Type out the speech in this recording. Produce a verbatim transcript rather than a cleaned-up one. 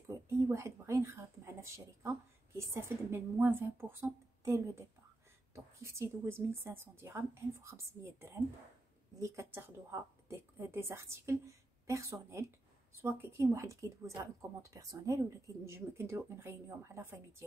اي واحد بغى ينخرط معنا في الشركة كيستافد من moins vingt pour cent dès le départ. Donc كيف تيدوز ألف وخمسمية درهم، ألف وخمسمية درهم اللي كتاخذوها des articles personnels، soit كاين واحد اللي كيدوزها une commande personnelle ولا كنديرو une réunion مع la famille.